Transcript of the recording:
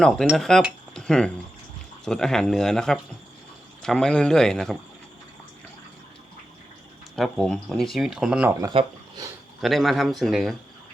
นอกด้วยนะครับ สูตรอาหารเหนือนะครับ ทำมาเรื่อยๆนะครับ ครับผมวันนี้ชีวิตคนบ้านนอกนะครับ ก็ได้มาทำเสนอ